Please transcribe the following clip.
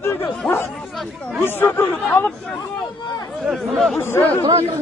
Осы жердегі халық.